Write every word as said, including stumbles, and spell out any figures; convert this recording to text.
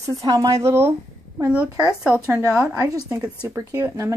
This is how my little my little carousel turned out. I just think it's super cute, and I'm